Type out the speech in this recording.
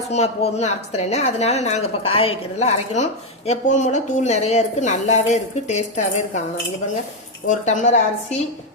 சும்மா போதும்னு அரைச்சி தரேன். அதனால நாங்கள் இப்போ காய வைக்கிறதுல அரைக்கிறோம். எப்பவும் போல் தூள் நிறைய இருக்குது, நல்லாவே இருக்குது, டேஸ்ட்டாகவே இருக்குது. ஆனால் இங்கே பாருங்க, ஒரு டம்ளர் அரிசி,